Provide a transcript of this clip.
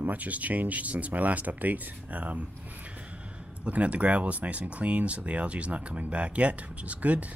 Much has changed since my last update. Looking at the gravel, it's nice and clean, so the algae is not coming back yet, which is good.